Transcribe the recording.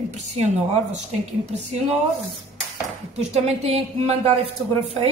Impressionar, vocês têm que impressionar. E depois também têm que me mandar a fotografia.